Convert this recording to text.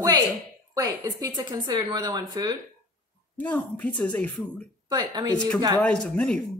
Wait, wait. Is pizza considered more than one food? No, pizza is a food. But, I mean, it's comprised of many.